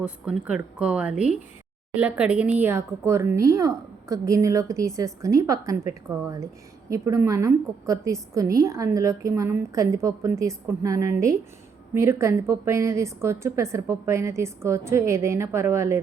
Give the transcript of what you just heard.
పోసుకొని కడుక్కోవాలి. ఇలా కడిగిన ఈ ఆకుకూరని ఒక గిన్నెలోకి తీసేసుకుని పక్కన పెట్టుకోవాలి. ఇప్పుడు మనం కుక్కర్ తీసుకుని అందులోకి మనం కందిపప్పుని తీసుకుంటున్నానండి. మీరు కందిపప్పు అయినా తీసుకోవచ్చు, పెసరపప్పు అయినా తీసుకోవచ్చు, ఏదైనా పర్వాలేదు.